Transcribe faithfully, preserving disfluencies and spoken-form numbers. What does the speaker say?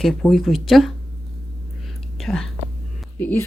이렇게 보이고 있죠? 자, 이